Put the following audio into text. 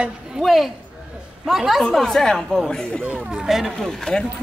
Wei. My husband. O sɛ ampa o. Ɛyɛ no kuro. Ɛyɛ no kuro.